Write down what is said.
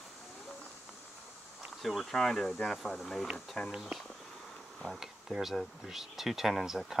So we're trying to identify the major tendons. Like there's two tendons that come.